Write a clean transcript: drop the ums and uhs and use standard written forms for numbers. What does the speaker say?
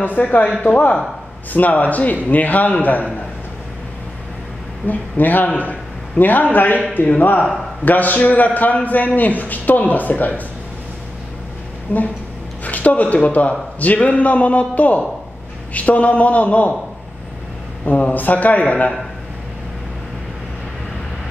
の世界とは、すなわち涅槃界になると。ね、涅槃界。涅槃界っていうのは我執が完全に吹き飛んだ世界です。ね、吹き飛ぶってことは自分のものと人のものの、境がない。